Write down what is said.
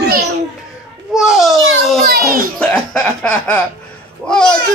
Whoa! Whoa!